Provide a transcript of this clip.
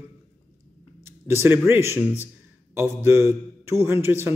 The celebrations of the 200th